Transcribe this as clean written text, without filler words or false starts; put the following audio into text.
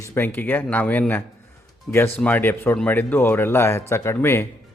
ಬ್ಯಾಂಕಿಗೆ. ನಾವೇನು ಗೆಸ್ ಮಾಡಿ ಎಪಿಸೋಡ್ ಮಾಡಿದ್ದು ಅವರೆಲ್ಲ ಹೆಚ್ಚು ಕಡಿಮೆ.